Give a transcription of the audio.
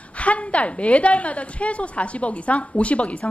한 달, 매달마다 최소 40억 이상, 50억 이상.